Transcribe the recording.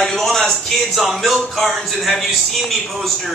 Llorona's kids on milk cartons and have you seen me posters.